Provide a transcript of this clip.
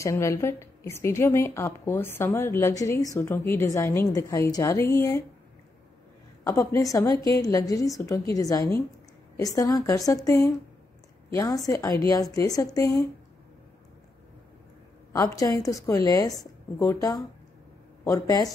Velvet. इस video में आपको समर लग्जरी सूटों की डिज़ाइनिंग दिखाई जा रही है। आप अपने समर के लग्जरी सूटों की डिज़ाइनिंग इस तरह कर सकते हैं, यहाँ से आइडियाज़ ले सकते हैं। आप चाहें तो उसको लेस, गोटा और पैच।